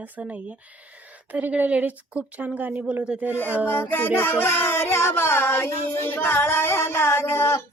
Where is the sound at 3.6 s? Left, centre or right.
Left.